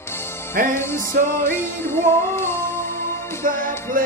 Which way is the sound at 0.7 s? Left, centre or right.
Left.